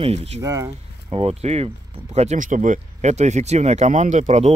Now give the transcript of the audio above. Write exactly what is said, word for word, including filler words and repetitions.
Ильич? Да. Вот, и хотим, чтобы эта эффективная команда продолжила.